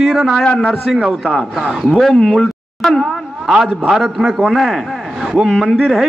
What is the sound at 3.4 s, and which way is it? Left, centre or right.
Speech, centre.